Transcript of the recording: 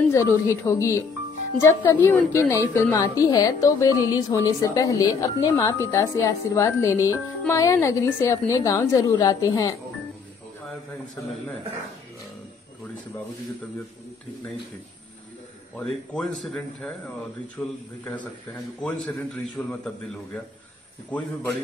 जरूर हिट होगी। जब कभी उनकी नई फिल्म आती है तो वे रिलीज होने से पहले अपने माँ पिता से आशीर्वाद लेने माया नगरी से अपने गांव जरूर आते हैं। आया था इनसे मिलने, थोड़ी सी बाबूजी की तबीयत ठीक नहीं थी और एक कोइंसिडेंट है और रिचुअल भी कह सकते हैं, जो कोइंसिडेंट रिचुअल में तब्दील हो गया कि कोई भी बड़ी।